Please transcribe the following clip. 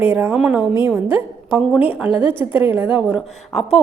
ராமநவமியும் வந்து பங்குனி அல்லது சித்திரையில் தான் வரும். அப்போ.